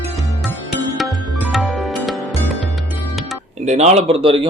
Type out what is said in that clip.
இந்த நாளை பொறுத்த வரைக்கும்.